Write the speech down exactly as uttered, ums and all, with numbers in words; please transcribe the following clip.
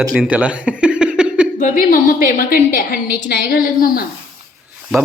घातली न त्याला. बबी मम्मा पेमा कंटे हण्णीची नाही घालत मम्मा. बाबा.